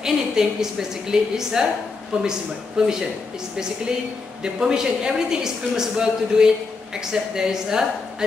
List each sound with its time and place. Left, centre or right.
0.0 s a man's voice: centre
4.4 s a man's voice: centre